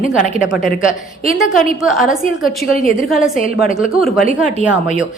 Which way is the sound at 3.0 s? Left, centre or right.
Centre.